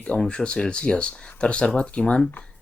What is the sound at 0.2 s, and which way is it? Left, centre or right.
Speech, centre.